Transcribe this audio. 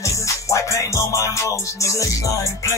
Nigga. White paint on my hoes, nigga. They slide and play.